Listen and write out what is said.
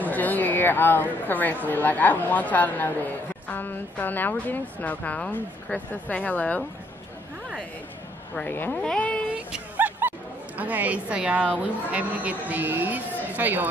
Junior year off correctly. Like, I want y'all to know that. So now we're getting snow cones. Krista, say hello. Hi. Reagan. Hey. Okay, so y'all, we was able to get these. Show yours.